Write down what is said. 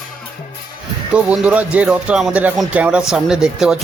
তো বন্ধুরা, যে রথটা আমাদের এখন ক্যামেরার সামনে দেখতে পাচ্ছ।